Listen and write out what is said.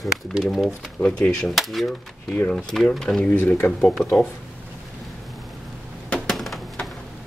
Have to be removed. Location here, here and here, and you easily can pop it off.